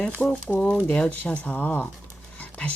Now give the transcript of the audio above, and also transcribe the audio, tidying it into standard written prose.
꼭꼭 내어주셔서 다시.